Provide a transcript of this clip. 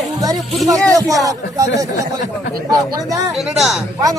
புது மரத்திலே போறான். குழந்தை. என்னடா? வாங்க.